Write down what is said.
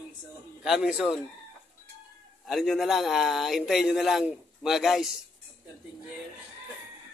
Coming soon. Ano nyo na lang, hintayin nyo na lang mga guys. After 10 years.